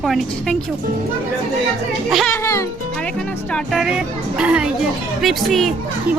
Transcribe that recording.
করে নিচ্ছি। Thank you. হ্যাঁ, আর এখানে স্টার্টারে এই যে ক্রিপসি কি।